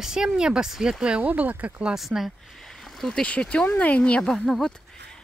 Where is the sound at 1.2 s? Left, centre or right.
Right.